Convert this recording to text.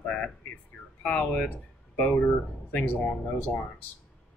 That if you're a pilot, boater, things along those lines.